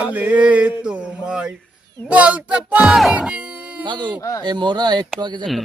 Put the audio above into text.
তোমায় বলতে পারিনি। দাদু, এই মোরা একটু আগে যে একটা।